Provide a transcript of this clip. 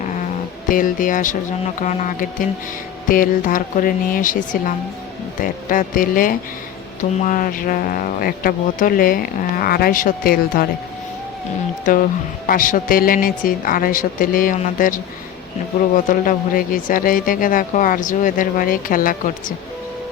তেল দিয়ে আসার জন্য, কারণ আগের দিন তেল ধার করে নিয়ে এসেছিলাম। তো একটা তেলে তোমার একটা বোতলে 250 তেল ধরে, তো 500 তেল এনেছি, 250 তেলেই ওনাদের পুরো বোতলটা ভরে গিয়েছে। আর এই দিকে দেখো আরজু এদের বাড়ি খেলা করছে।